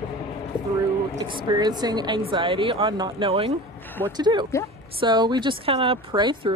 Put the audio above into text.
Through experiencing anxiety on not knowing what to do. Yeah. So we just kind of pray through.